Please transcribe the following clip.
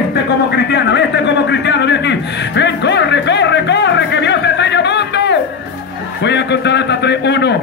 Veste como cristiana, veste como cristiano, ve aquí. Ven, corre, corre, corre, que Dios te está llamando. Voy a contar hasta 3. 1.